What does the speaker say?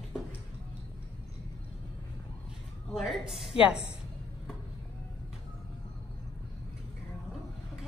Alert? Yes. Good girl. Okay.